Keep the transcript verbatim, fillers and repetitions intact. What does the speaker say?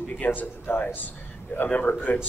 Begins at the dais. A member could